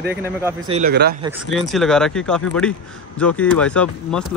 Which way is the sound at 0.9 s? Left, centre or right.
Right.